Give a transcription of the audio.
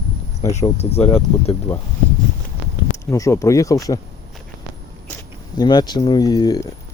Знайшов тут зарядку тип 2. Ну що, проїхавши Німеччину і